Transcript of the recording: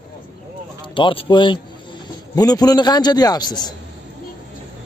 Tortib qo'ying. Buni pulini qancha deyapsiz?